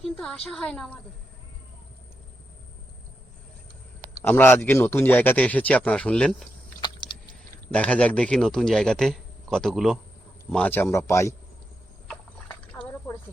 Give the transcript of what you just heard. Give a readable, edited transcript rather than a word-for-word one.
কিন্তু আসা হয় না আমাদের। আমরা আজকে নতুন জায়গাতে এসেছি, আপনারা শুনলেন। দেখা যাক দেখি নতুন জায়গাতে কতগুলো মাছ আমরা পাই। আবারও পড়েছে।